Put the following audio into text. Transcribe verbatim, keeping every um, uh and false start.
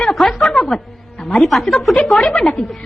ખર્ચ કોણ ભોગવત? તમારી પાસે તો ફૂટી કોડી પણ નથી.